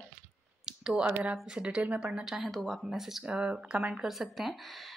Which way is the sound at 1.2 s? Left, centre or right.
Centre.